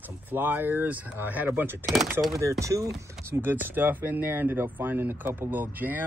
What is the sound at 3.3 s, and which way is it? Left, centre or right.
Speech, right.